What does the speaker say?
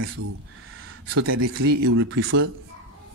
ISO. So technically it will prefer.